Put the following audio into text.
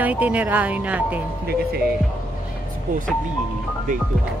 Ang itinerary natin. Hindi kasi supposedly day 2.